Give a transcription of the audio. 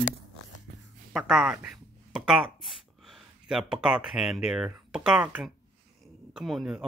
Pakak. Pakak. You got Pakak hand there. Pakak. Come on.